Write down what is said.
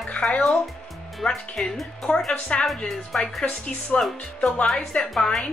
Kyle Rutkin. Court of Savages by Christy Sloat. The Lies That Bind